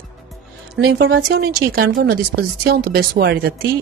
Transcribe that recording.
Në informacionin që i kanë vënë në dispozicion të besuarit të tij,